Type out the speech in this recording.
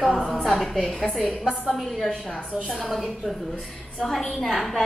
Ikaw ang sabi, te, kasi mas familiar siya. So, siya na mag-introduce. So, kanina, ang